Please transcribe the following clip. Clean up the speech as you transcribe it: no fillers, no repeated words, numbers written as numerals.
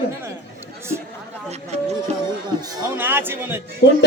ಕುಂಟ.